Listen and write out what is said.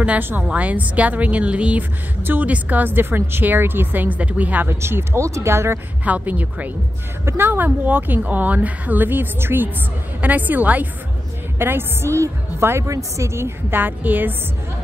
International Alliance gathering in Lviv to discuss different charity things that we have achieved all together helping Ukraine. But now I'm walking on Lviv streets and I see life and I see vibrant city that is